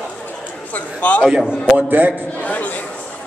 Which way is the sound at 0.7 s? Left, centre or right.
Left.